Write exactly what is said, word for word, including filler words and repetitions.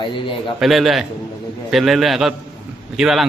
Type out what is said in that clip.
ไปเรื่อยๆครับ ไปเรื่อย ชนไปเรื่อยๆ ๆเป็นเรื่อยๆก็คิดว่าร่าง